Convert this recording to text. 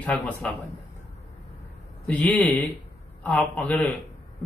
ठाक मसला बन जाता। तो ये आप अगर।